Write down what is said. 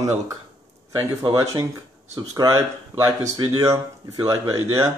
Milk. Thank you for watching. Subscribe, like this video if you like the idea.